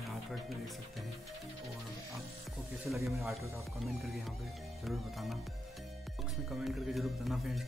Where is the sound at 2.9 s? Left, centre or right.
Centre.